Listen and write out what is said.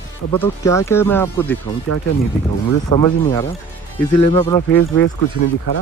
अब बताओ क्या क्या मैं आपको दिखाऊं, क्या क्या नहीं दिखाऊं, मुझे समझ नहीं आ रहा, इसीलिए मैं अपना फेस वेस कुछ नहीं दिखा रहा।